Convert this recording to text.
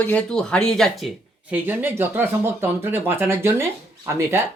যেহেতু হারিয়ে যাচ্ছে, সেই জন্যে যতটা সম্ভব তন্ত্রকে বাঁচানোর জন্যে আমি এটা।